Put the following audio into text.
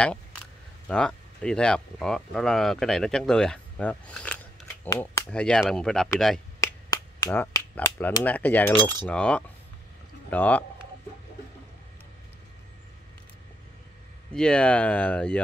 Trắng. Đó, cái gì thấy không? Đó, nó là cái này nó trắng tươi à. Đó. Ủa, hai da là mình phải đập gì đây. Đó, đập là nó nát cái da ra luôn. Đó. Đó. Yeah.